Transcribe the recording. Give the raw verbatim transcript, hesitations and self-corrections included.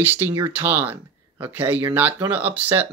Wasting your time, okay? You're not gonna upset